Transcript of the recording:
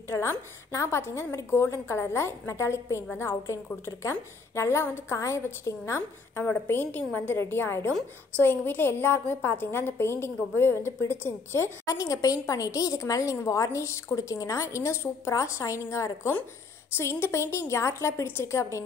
விட்டுறலாம். நான் பார்த்தீங்கன்னா இந்த மாதிரி கோல்டன் கலரில் மெட்டாலிக் பெயிண்ட் வந்து அவுட்லைன் கொடுத்துருக்கேன். நல்லா வந்து காய வச்சிட்டிங்கன்னா நம்மளோட பெயிண்டிங் வந்து ரெடி ஆகிடும். ஸோ எங்கள் வீட்டில் எல்லாருக்குமே பார்த்தீங்கன்னா அந்த பெயிண்டிங் ரொம்பவே வந்து பிடிச்சிருந்துச்சு. நீங்கள் பெயிண்ட் பண்ணிவிட்டு இதுக்கு மேலே நீங்கள் வார்னிஷ் கொடுத்தீங்கன்னா இன்னும் சூப்பராக ஷைனிங்காக இருக்கும். ஸோ இந்த பெயிண்டிங் யாருக்கெல்லாம் பிடிச்சிருக்கு அப்படின்னு.